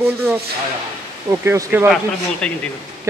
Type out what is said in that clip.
बोल रहे हो आप? हाँ। ओके, उसके बाद बोलते हैं हिंदी में।